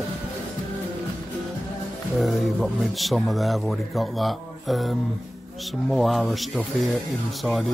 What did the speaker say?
You've got Midsummer there, I've already got that. Some more horror stuff here inside.